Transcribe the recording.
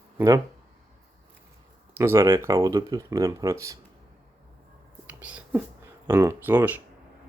Да? Ну, зараз я каву доп'ю, будемо гратися. Опс. А ну, зловиш?